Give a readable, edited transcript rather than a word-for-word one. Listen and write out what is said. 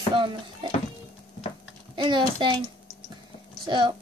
On the thing. Into the thing. So.